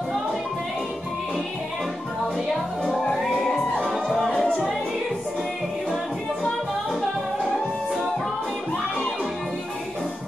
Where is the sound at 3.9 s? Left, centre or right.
Centre.